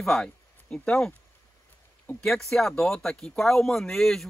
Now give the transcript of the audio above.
Vai. Então, o que é que se adota aqui? Qual é o manejo?